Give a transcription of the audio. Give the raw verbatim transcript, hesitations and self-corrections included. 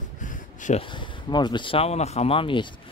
Все. Может быть, сауна, хамам есть.